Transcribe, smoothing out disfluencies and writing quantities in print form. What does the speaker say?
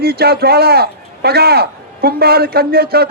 ज्वाळा बघा, कुंभार कन्येच्या.